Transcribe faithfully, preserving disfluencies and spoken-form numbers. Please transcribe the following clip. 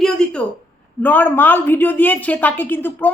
দিত, normal video দিয়ে সে তাকে কিন্তু।